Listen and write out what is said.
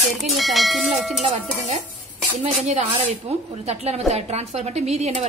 நீங்கள் சிம்மில் வச்சு நல்லா வறுத்துக்குங்க. இனிமேல் கொஞ்சம் இதை ஆற வைப்போம். ஒரு தட்டில் நம்ம ட்ரான்ஸ்ஃபர் பண்ணிட்டு மீதி என்ன.